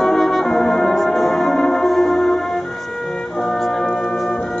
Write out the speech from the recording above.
(no speech)